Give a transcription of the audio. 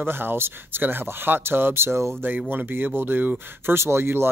Of a house. It's going to have a hot tub, so they want to be able to, first of all, utilize